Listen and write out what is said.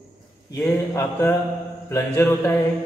ये आपका प्लंजर होता है।